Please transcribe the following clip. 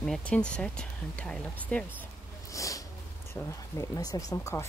Me a tin set and tile upstairs. So make myself some coffee.